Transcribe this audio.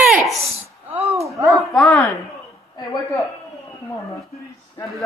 Yes! Oh, Bro, fine. Hey, wake up. Come on, bro.